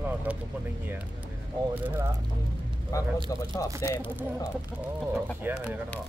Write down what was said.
เราครับผมคนในเงีย โอ้ เดี๋ยวละ บางคนก็บ่ชอบ แต่ผมชอบ โอ้ ชอบเคี้ยอะไรกันเนาะ